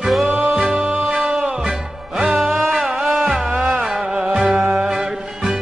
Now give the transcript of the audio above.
Αχ.